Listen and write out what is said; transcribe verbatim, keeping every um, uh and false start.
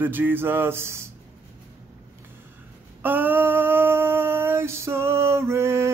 Jesus. I surrender.